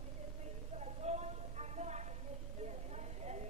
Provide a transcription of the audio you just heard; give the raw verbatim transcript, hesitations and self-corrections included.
It just makes me feel like, Lord, I know I can make it. Just another day.